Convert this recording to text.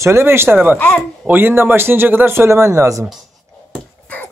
Söyle 5 tane bak. O yeniden başlayınca kadar söylemen lazım.